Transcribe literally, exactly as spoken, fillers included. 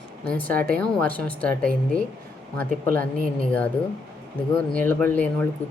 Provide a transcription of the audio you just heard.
మేము స్టార్ట్ అయ్యాం, వర్షం స్టార్ట్ అయింది. మా తిప్పలు అన్నీ ఇన్ని కాదు. ఇదిగో నిలబడలేని వాళ్ళు.